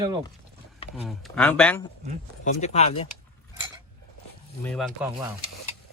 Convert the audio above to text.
อ่างแบงค์ ผมจะภาพเนี่ย มือบางกล้องว่า